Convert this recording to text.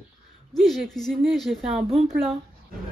Oui, j'ai cuisiné, j'ai fait un bon plat.